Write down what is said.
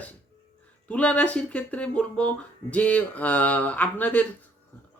তুলা রাশির ক্ষেত্রে বলবো যে আপনাদের